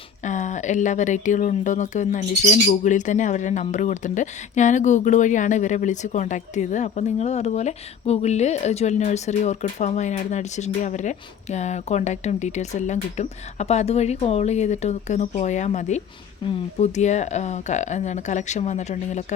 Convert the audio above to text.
എല്ലാ വെറൈറ്റികളും ഉണ്ടോയെന്നൊക്കെ ഒന്ന് അന്വേഷിക്കാൻ ഗൂഗിളിൽ തന്നെ അവരുടെ നമ്പർ കൊടുത്തിട്ടുണ്ട്. ഞാൻ ഗൂഗിൾ വഴിയാണ് ഇവരെ വിളിച്ച് കോൺടാക്ട് ചെയ്തത്. അപ്പോൾ നിങ്ങൾ അതുപോലെ ഗൂഗിളിൽ jewel nursery orchid farm Wayanad എന്ന് അടിച്ചിട്ടുണ്ടെങ്കിൽ അവരുടെ കോൺടാക്റ്റും ഡീറ്റെയിൽസ് എല്ലാം കിട്ടും. അപ്പോൾ അതുവഴി കോൾ ചെയ്തിട്ടൊക്കെ ഒന്ന് പോയാൽ മതി. പുതിയ എന്താണ് കളക്ഷൻ വന്നിട്ടുണ്ടെങ്കിലൊക്കെ.